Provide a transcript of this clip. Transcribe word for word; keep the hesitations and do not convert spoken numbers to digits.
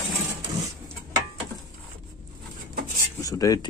Så det.